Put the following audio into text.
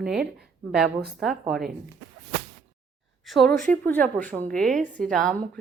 ব্যবস্থা করেন। ষোড়শী পূজা প্রসঙ্গে শ্রীরামকৃষ্ণ।